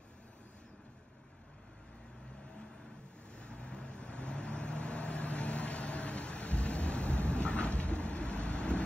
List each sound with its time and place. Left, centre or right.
3.3 s vehicle: left